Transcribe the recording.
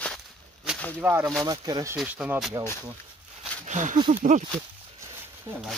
Úgyhogy várom a megkeresést a NatGeo-tól. Tényleg.